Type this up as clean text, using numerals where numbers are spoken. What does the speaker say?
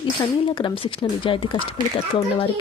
ఈ సమయంలో క్రమశిక్షణ, నిజాయితీ, కష్టపడి తత్వం ఉన్నవారికి.